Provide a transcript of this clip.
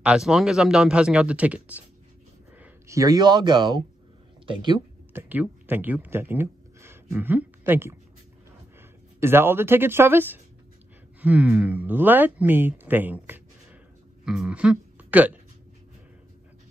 As long as I'm done passing out the tickets. Here you all go. Thank you, thank you, thank you, thank you. Mm-hmm, thank you. Is that all the tickets, Travis? Let me think. Mm-hmm, good.